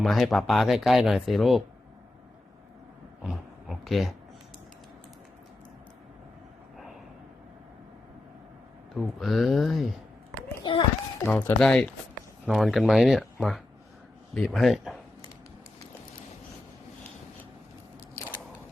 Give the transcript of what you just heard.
มาให้ป๊าป๊าใกล้ๆหน่อยสิลูก โอเค ลูกเอ้ย เราจะได้ นอนกันไหมเนี่ย มา บีบให้